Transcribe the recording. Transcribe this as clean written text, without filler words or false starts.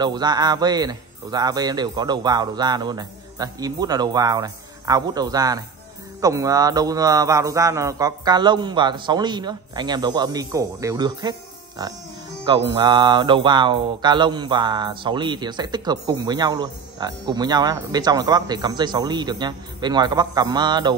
Đầu ra AV này, đầu ra AV nó đều có đầu vào đầu ra luôn này. Đây, input là đầu vào này, output đầu ra này. Cổng đầu vào đầu ra nó có ca lông và 6 ly nữa. Anh em đấu vào âm ly cổ đều được hết. Đấy. Cổng đầu vào ca lông và 6 ly thì nó sẽ tích hợp cùng với nhau luôn. Đấy, cùng với nhau nhá. Bên trong là các bác có thể cắm dây 6 ly được nhá. Bên ngoài các bác cắm đầu.